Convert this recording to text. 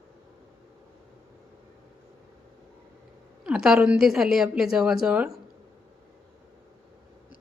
आता रुंदी झाली आपली जवळजवळ.